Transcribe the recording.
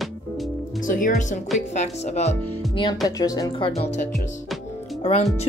So here are some quick facts about neon tetras and cardinal tetras. Around 2